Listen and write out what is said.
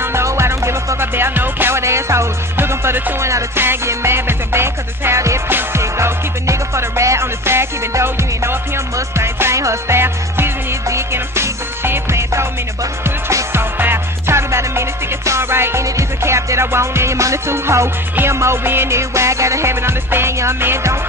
No, I don't give a fuck about no coward assholes. Looking for the two and out of time, getting mad back to back, cause it's how that pimp shit goes. Keep a nigga for the rat on the side, keeping dough, you ain't know a pimp must maintain her style. Teasing his dick and I'm sick with the shit, playing so many buckets to the tricks on fire. Talk about a minute, stick your tongue right in it, is a cap that I want and your money too hoe. M-O-N-E-Y, gotta have it, understand, young man, don't.